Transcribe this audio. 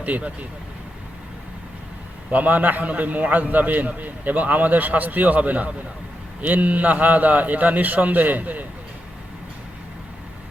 ব্যতীত। ওয়ামা নাহনু বিমুআযযাবিন, এবং আমাদের শাস্তিও হবে না। ইন্না হাদা, এটা নিঃসন্দেহে।